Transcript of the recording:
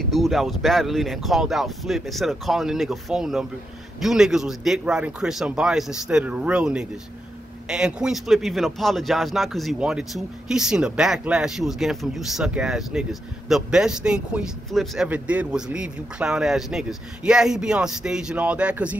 Dude that was battling and called out Flip instead of calling the nigga phone number. You niggas was dick riding Chris Unbiased instead of the real niggas. And Queenzflip even apologized, not because he wanted to. He seen the backlash he was getting from you suck ass niggas. The best thing Queenzflip's ever did was leave you clown ass niggas. Yeah, he be on stage and all that because he